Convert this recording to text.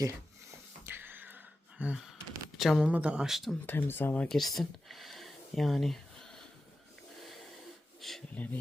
Camımı da açtım, temiz hava girsin. Yani şöyle bir.